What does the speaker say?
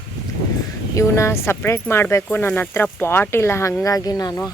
ಇವನ್ನ ಸಪ್ರೇಟ್ ಮಾಡಬೇಕು. ನನ್ನ ಹತ್ರ ಪಾಟ್ ಇಲ್ಲ, ಹಾಗಾಗಿ ನಾನು.